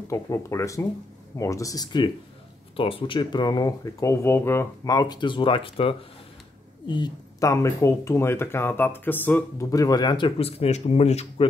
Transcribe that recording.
Толкова по-лесно може да се скрие. В този случай, примерно, Екол Волга, малките зоракита и там Екол Туна и така нататък са добри варианти, ако искате нещо мъничко, което